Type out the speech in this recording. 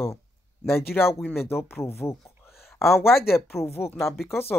Nigeria women don provoke. And why they provoke? Na because of